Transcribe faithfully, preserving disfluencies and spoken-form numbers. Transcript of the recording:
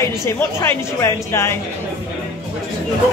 Trainers in. What trainers are you wearing today?